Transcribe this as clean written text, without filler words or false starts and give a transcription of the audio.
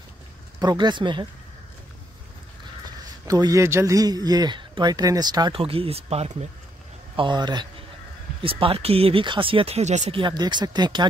Progress में है। तो ये जल्द ही ये toy train start होगी इस पार्क में। और इस पार्क की ये भी खासियत है, जैसे कि आप देख सकते हैं क्या।